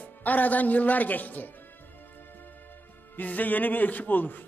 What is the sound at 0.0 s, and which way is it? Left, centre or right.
A man's voice, left.